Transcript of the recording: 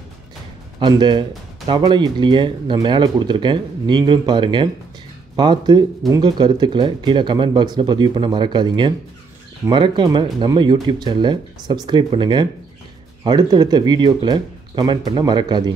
அந்த தவளை இட்லியை நான் மேலே கொடுத்துருக்கேன், நீங்களும் பாருங்கள். பார்த்து உங்கள் கருத்துக்களை கீழே கமெண்ட் பாக்ஸில் பதிவு பண்ண மறக்காதீங்க. மறக்காமல் நம்ம யூடியூப் சேனலை சப்ஸ்கிரைப் பண்ணுங்கள். அடுத்தடுத்த வீடியோக்களை கமெண்ட் பண்ண மறக்காதீங்க.